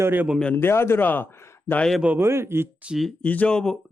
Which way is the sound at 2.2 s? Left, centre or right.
Right.